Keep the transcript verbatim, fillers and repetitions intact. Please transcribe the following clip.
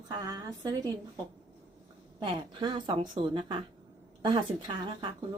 ค้าเสื้อลินินหก แปดห้าสองศูนย์นะคะ รหัสสินค้านะคะคุณ